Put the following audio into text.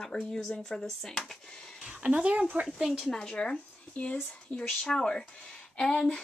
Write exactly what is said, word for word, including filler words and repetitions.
That we're using for the sink. Another important thing to measure is your shower. And